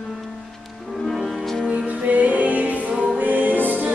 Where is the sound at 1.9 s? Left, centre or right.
Right.